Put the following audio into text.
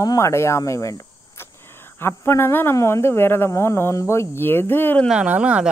அடையாமை வேண்டும். அப்போனா தான் நம்ம வந்து விரதமோ நோன்போ எது இருந்தாலும் அதை.